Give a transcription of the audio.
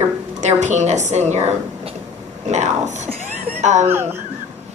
Their penis in your mouth.